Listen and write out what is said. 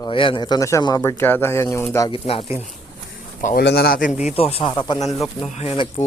So, ayan, ito na siya mga birdkada. Ayan yung dagit natin. Paulan na natin dito sa harapan ng loop, no. Ayan, nagpo.